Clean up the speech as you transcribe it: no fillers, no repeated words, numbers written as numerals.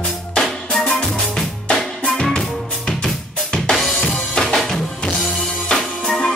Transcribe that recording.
(no speech)